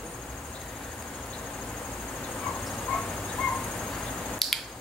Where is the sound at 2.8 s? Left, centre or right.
Centre.